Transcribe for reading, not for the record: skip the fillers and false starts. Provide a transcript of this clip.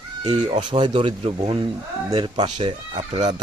এই অসহায় দরিদ্র বোনদের পাশে আপনারা।